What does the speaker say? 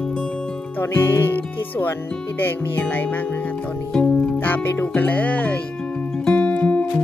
ตอนนี้ที่สวนพี่แดงมีอะไรมั่งนะคะตอนนี้ตามไปดูกันเลย